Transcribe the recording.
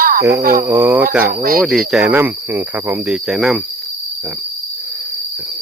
เออเออโอ้จ้าโอ้ดีใจน้ำครับผมดีใจน้ำ ครับ